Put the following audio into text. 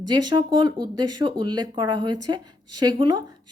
যে সকল উদ্দেশ্য উল্লেখ করা হয়েছে সেগুলো।